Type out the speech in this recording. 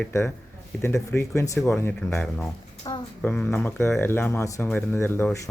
ഇതിൻ്റെ ഫ്രീക്വൻസി കുറഞ്ഞിട്ടുണ്ടായിരുന്നോ? ഇപ്പം നമുക്ക് എല്ലാ മാസവും വരുന്ന ജലദോഷം.